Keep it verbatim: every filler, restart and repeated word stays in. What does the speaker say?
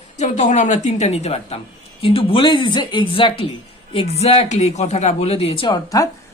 যেমন তখন আমরা তিনটা নিতে পারতাম, কিন্তু বলে দিয়েছে এক্স্যাক্টলি, এক্স্যাক্টলি কথাটা বলে দিয়েছে, অর্থাৎ।